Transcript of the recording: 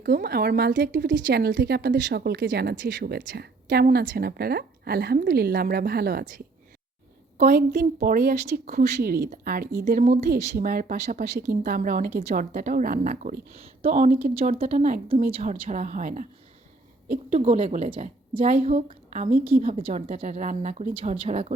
আমার multi activities channel থেকে আপনাদের সকলকে জানাচ্ছি শুভেচ্ছা। কেমন আছেন আপনারা? আলহামদুলিল্লাহ, আমরা ভালো আছি। কয়েকদিন পরেই আসছে খুশির ঈদ, আর ঈদের মধ্যে সেমাইয়ের পাশাপাশি কিন্তু আমরা অনেকে জর্দাটাও রান্না করি। তো অনেকের জর্দাটা না একদমই ঝরঝরা হয় না, একটু গলে গলে যায়। যাই হোক, আমি কিভাবে জর্দাটা রান্না করি ঝরঝরা করে।